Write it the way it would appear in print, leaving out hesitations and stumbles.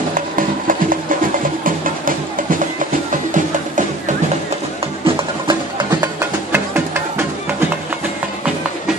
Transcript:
(no speech)